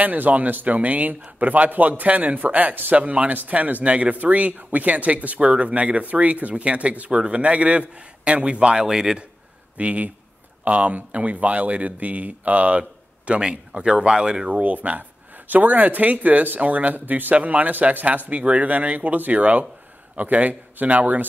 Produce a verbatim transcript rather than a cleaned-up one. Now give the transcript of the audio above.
is on this domain, but if I plug ten in for x, seven minus ten is negative three. We can't take the square root of negative three because we can't take the square root of a negative, and we violated the, um, and we violated the uh, domain, okay, or violated a rule of math. So we're gonna take this and we're gonna do seven minus x has to be greater than or equal to zero, okay? So now we're gonna